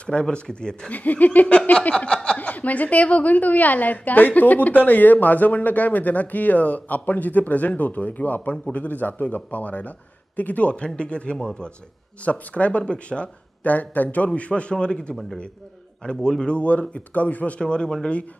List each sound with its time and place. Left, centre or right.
0.0 s speech: left
0.9 s a woman's voice: left; by 11.7 s centre
12.3 s speech: left
13.7 s speech: left; by 17.9 s centre